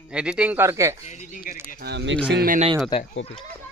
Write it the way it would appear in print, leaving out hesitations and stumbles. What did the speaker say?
Editing करके। हाँ, mixing में नहीं होता है कॉफी।